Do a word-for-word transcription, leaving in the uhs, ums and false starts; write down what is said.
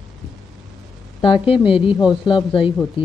ताकि मेरी हौसला अफजाई होती।